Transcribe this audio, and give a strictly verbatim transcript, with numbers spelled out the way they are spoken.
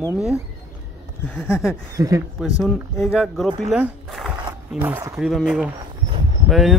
Momia. Pues un Egagrópila y nuestro querido amigo. Vayan.